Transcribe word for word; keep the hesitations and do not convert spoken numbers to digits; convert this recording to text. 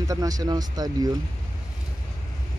International Stadion.